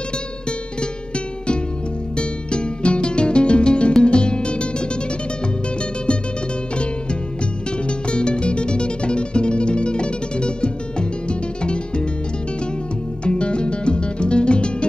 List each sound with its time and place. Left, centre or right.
0.5 s music: left
8.1 s music: left
13.2 s music: left